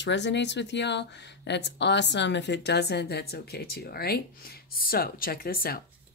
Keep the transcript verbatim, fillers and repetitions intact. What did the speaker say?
Resonates with y'all, that's awesome. If it doesn't, that's okay too, all right? So check this out.